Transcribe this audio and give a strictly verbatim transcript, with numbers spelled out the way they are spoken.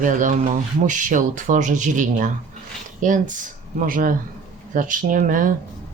Wiadomo, musi się utworzyć linia. Więc może zaczniemy.